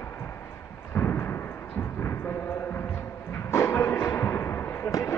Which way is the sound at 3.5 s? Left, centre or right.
Left.